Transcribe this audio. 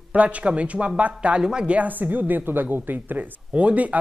Praticamente uma batalha, uma guerra civil dentro da Gotei 3, onde